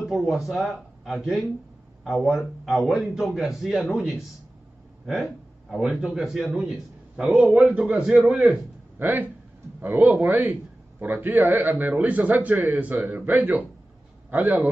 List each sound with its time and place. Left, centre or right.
0.1 s a man's voice: centre
7.7 s a man's voice: centre